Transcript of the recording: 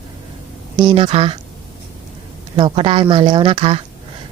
นี่นะคะ เราก็ได้มาแล้วนะคะ